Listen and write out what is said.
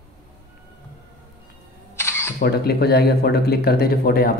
तो photo click हो जाएगी और फ़ोटो क्लिक करते ही जो फ़ोटो यहाँ।